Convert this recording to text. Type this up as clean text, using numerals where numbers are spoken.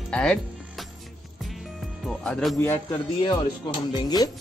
Add. तो अदरक भी ऐड कर दिए और इसको हम देंगे।